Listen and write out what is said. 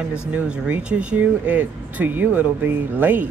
This news reaches you, to you it'll be late.